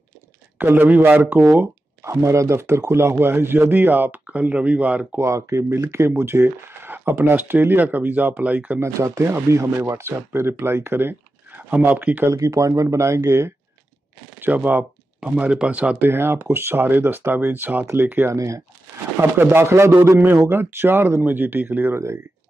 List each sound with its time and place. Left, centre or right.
0.6 s speech: right
2.0 s speech: right
5.2 s speech: right
8.7 s speech: right
11.9 s speech: right
12.3 s speech: right
14.4 s speech: right
16.0 s speech: right
18.3 s speech: right
19.1 s speech: right
19.6 s speech: right